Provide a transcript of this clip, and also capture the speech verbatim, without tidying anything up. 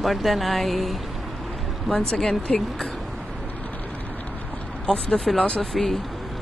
But then I once again think of the philosophy.